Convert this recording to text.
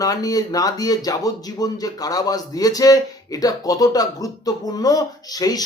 না দিয়ে যাবজ্জীবন যে কারাবাস দিয়েছে, এটা কতটা গুরুত্বপূর্ণ সেই।